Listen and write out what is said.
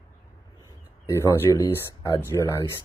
Evanjelis Adieu Laristide.